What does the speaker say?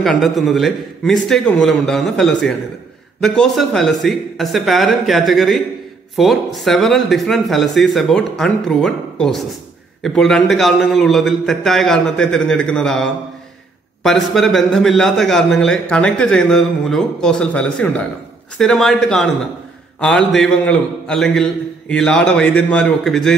കണ്ടെത്തുന്നതിലെ mistake മൂലമുണ്ടാകുന്ന ഫാലസിയാണിത്. The causal fallacy as a parent category for several different fallacies about unproven causes. ഇപ്പോൾ രണ്ട് കാരണങ്ങളുള്ളതിൽ തെറ്റായ കാരണത്തെ തിരഞ്ഞെടുക്കുന്നതാകാം, പരസ്പര ബന്ധമില്ലാത്ത കാരണങ്ങളെ കണക്ട് ചെയ്യുന്നത് മൂലവും കോസൽ ഫാലസി ഉണ്ടാകാം. സ്ഥിരമായിട്ട് കാണുന്ന ആൾ ദൈവങ്ങളും അല്ലെങ്കിൽ ഈ ലാട വൈദ്യന്മാരും ഒക്കെ വിജയിച്ച